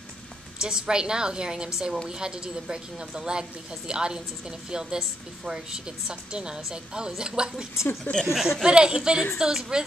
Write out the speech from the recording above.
Just right now, hearing him say, well, we had to do the breaking of the leg because the audience is going to feel this before she gets sucked in, I was like, oh, is that why we do that? But it's those rhythms.